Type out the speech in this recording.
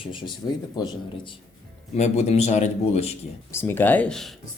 Чи щось вийде пожарить? Ми будемо жарити булочки. Смікаєш?